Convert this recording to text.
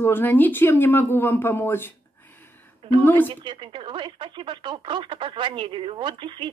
Сложно, ничем не могу вам помочь. Ну, Вы спасибо, что вы просто позвонили. Вот действительно.